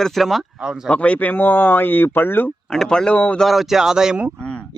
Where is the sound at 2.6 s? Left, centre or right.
Centre.